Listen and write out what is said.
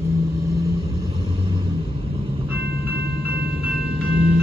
(no speech)